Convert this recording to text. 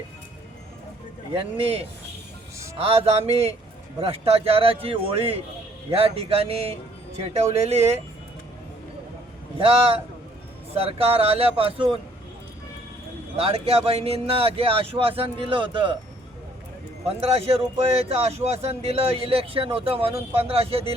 यांनी आज आम्ही भ्रष्टाचाराची होळी या ठिकाणी चेटवलेली आहे. ह्या सरकार आल्यापासून लाडक्या बहिणींना जे आश्वासन दिलं होतं, 1500 रुपयेचं आश्वासन दिलं, इलेक्शन होतं म्हणून 1500 दिले.